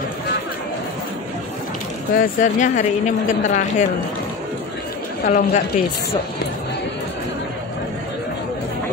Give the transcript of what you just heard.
Bazarnya hari ini mungkin terakhir. Kalau enggak besok.